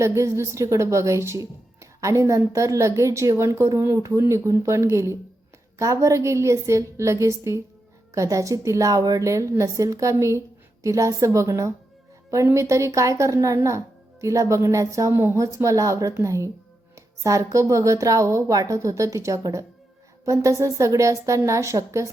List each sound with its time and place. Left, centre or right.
0.0 s speech: right
15.5 s a woman's voice: right